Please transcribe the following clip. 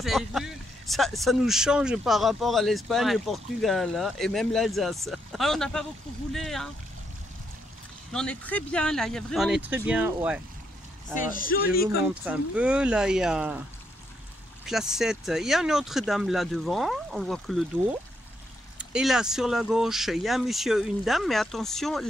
Vous avez vu? Ça nous change par rapport à l'Espagne, le Portugal, hein, et même l'Alsace. Ah, on n'a pas beaucoup roulé, hein. Mais on est très bien là, il y a vraiment On est très bien, ouais. C'est joli Je vous montre un peu. Là, il y a Placette. Il y a une autre dame là devant. On voit que le dos. Et là, sur la gauche, il y a un monsieur, une dame. Mais attention,